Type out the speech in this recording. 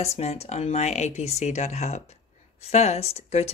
Assessment on myapc.hub. First, go to